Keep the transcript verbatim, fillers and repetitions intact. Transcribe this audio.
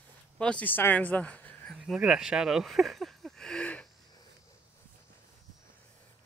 Most of these signs, though, I mean, look at that shadow.